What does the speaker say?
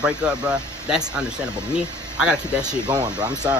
Break up, bro. That's understandable. Me, I gotta keep that shit going, bro. I'm sorry.